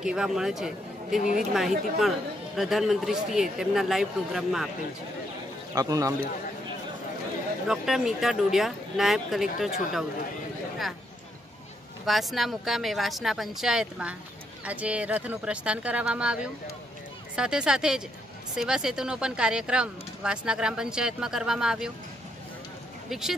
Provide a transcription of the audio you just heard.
કેવા મળે છે તે વિવિધ માહિતી પણ પ્રધાનમંત્રીશ્રીએ તેમના લાઈવ પ્રોગ્રામમાં આપેલ છે. આપનું નામ બેન? ડૉક્ટર મીતા ડોડિયા, નાયબ કલેક્ટર, છોટાઉદેપુર. વાસના મુકામે વાસના પંચાયતમાં આજે રથનું પ્રસ્થાન કરાવવામાં આવ્યું. સાથે સાથે જ સેવા સેતુનો પણ કાર્યક્રમ વાસના ગ્રામ પંચાયતમાં કરવામાં આવ્યો. વિકસિત